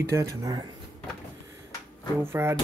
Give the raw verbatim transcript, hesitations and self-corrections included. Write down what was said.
Eat that tonight. Go fried.